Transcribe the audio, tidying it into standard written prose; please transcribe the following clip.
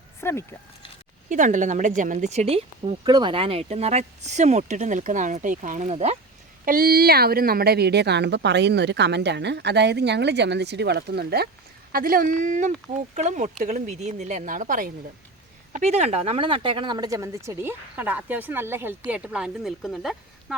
ശ്രമിക്കുക. ഇതുണ്ടല്ലോ നമ്മുടെ ജമന്തി ചെടി പൂക്കൾ വരാനായിട്ട് നിറച്ച് മൊട്ടിട്ട് നിൽക്കുന്നതാണ് കേട്ടോ ഈ കാണുന്നത്. എല്ലാവരും നമ്മുടെ വീഡിയോ കാണുമ്പോൾ പറയുന്നൊരു കമൻറ്റാണ്, അതായത് ഞങ്ങൾ ജമന്തി ചെടി വളർത്തുന്നുണ്ട്, അതിലൊന്നും പൂക്കളും മൊട്ടുകളും വിരിയുന്നില്ല എന്നാണ് പറയുന്നത്. അപ്പോൾ ഇത് കണ്ടോ, നമ്മൾ നട്ടേക്കണ നമ്മുടെ ജമന്തി ചെടി കണ്ടോ, അത്യാവശ്യം നല്ല ഹെൽത്തി ആയിട്ട് പ്ലാന്റ് നിൽക്കുന്നുണ്ട്.